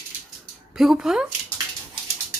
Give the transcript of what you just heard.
배고파?